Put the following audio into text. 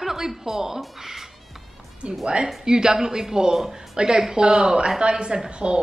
Definitely pull. You what? You definitely pull. Like I pull. Oh, I thought you said pull.